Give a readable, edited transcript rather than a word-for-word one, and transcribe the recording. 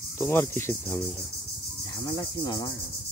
তোমার কিসের ঝামেলা? ঝামেলা কি মামা?